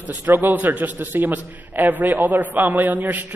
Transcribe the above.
The struggles are just the same as every other family on your street.